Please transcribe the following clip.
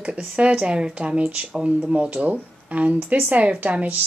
Look at the third area of damage on the model, and this area of damage